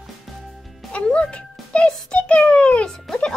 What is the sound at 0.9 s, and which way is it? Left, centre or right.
Music, left.